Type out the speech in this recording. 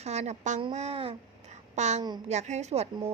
คารอะปังมาก ปังอยากให้สวดม